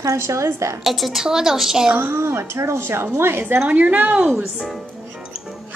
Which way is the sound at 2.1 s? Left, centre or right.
Right.